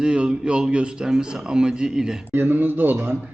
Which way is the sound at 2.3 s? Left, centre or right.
Right.